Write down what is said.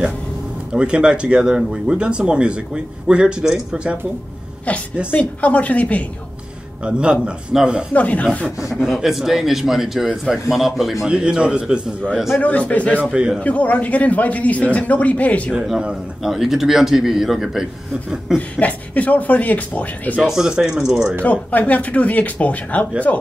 Yeah. And we came back together, and we've done some more music. We're here today, for example. Yes. Yes. I mean, how much are they paying you? Not enough. Not enough. Not enough. It's Danish money too. It's like monopoly money. You know this business, right? Yes. I know this business. They don't pay you enough. You go around, you get invited to these things, and nobody pays you. Yeah, no. No, you get to be on TV. You don't get paid. Yes, it's all for the exposure. It's all for the fame and glory. Right? So we have to do the exposure now. Yeah. So.